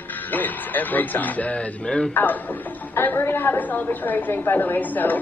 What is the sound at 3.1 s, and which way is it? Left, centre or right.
A woman's voice, left.